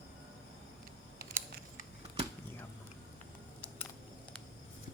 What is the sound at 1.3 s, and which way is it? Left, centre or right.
Scissors, right.